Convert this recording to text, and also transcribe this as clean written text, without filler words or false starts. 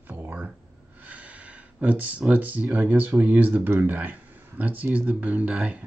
4. I guess we'll use the boon die. Let's use the boon die.